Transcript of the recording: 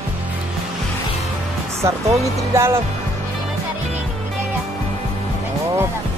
Besar tong itu di dalam. Lebih besar ini di Jaya. Oh.